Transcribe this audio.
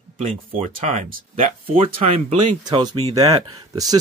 blink 4 times. That 4-time blink tells me that the